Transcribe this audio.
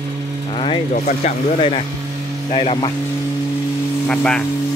Đấy, rồi quan trọng nữa đây này. Đây là mặt bàn.